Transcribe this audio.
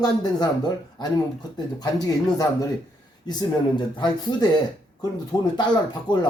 된 사람들 아니면 그때 이제 관직에 있는 사람들이 있으면은 이제 다 후대에 그런데 돈을 달러로 바꾸려고.